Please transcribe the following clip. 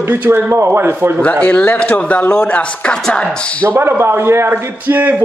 Ducu weng ma wawaco i pwony The elect of the Lord are scattered. Jo ma Lubanga oyerogi tye.